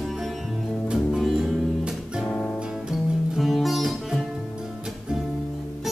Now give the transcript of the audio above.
(no speech)